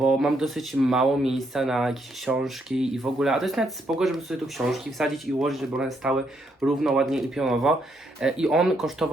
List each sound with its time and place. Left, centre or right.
0.0 s speech: centre